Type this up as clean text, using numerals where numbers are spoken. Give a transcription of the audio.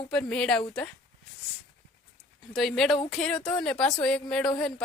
ઉપર મેળા ઉતા, તો એ મેળો ઉખેર્યો હતો ને પાછો એક મેળો હે ને.